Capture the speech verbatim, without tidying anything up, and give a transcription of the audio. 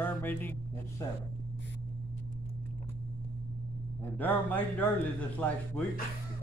Prayer meeting at seven. And Darrell made it early this last week.